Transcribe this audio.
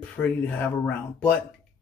Pretty to have around. But